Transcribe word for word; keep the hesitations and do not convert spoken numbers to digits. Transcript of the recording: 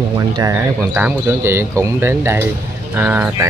Một anh trai ở quận tám của chú anh chị cũng đến đây à, tặng.